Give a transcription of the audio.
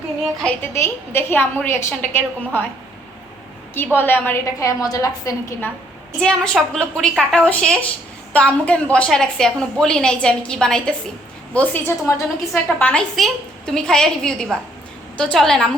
নিয়ে খাইতে দেই, দেখি আম্মুর রিয়াকশনটা কিরকম হয়, কি বলে আমার এটা খাইয়া মজা লাগছে নাকি না। যে আমার সবগুলো পুরি কাটাও শেষ, তো আম্মুকে আমি বসায় রাখছি, এখনো বলি নাই যে আমি কি বানাইতেছি। বলছি যে তোমার জন্য কিছু একটা বানাইছি, তুমি খাইয়া রিভিউ দিবা। তো চলেন আম্মু।